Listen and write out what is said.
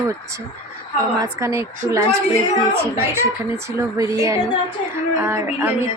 হচ্ছে। তো মাঝখানে একটু লাঞ্চ ব্রেক দিয়েছিল, সেখানে ছিল বিরিয়ানি। আর আমি।